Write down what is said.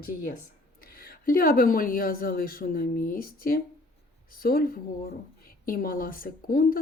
Дієз. Ля бемоль я залишу на місці, соль вгору. І мала секунда.